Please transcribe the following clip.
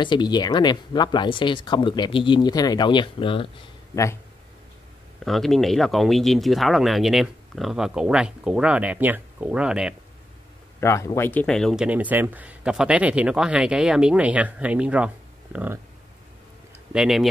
Nó sẽ bị giãn anh em, lắp lại sẽ không được đẹp như zin như thế này đâu nha. Đó. Đây. Đó, cái miếng nỉ là còn nguyên zin chưa tháo lần nào nha anh em. Đó, và cũ đây, cũ rất là đẹp nha, cũ rất là đẹp. Rồi em quay chiếc này luôn cho anh em mình xem. Cặp Fortec này thì nó có hai cái miếng này ha, hai miếng ron. Đó. Đây anh em nha.